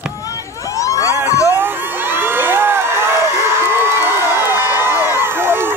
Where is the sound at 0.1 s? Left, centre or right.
Left.